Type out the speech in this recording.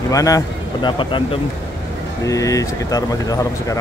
Gimana pendapat antum di sekitar Masjidil Haram sekarang?